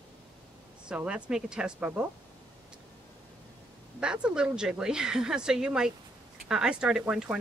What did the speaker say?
So let's make a test bubble. That's a little jiggly. So you might, I start at 120.